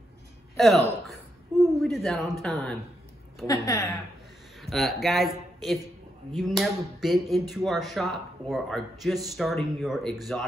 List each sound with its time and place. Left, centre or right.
1.6 s a sound: centre
2.4 s speech: centre
3.4 s a woman's voice: centre
4.6 s speech: centre